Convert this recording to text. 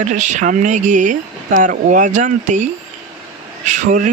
সামনে গিয়ে তার অজান্তেই শরীর।